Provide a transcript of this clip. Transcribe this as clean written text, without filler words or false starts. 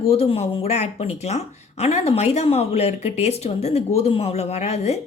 கோதுமை மாவும் கூட ஆட் பண்ணிக்கலாம். ஆனால் அந்த மைதா மாவில் இருக்க டேஸ்ட் வந்து அந்த கோதுமை மாவில் வராது.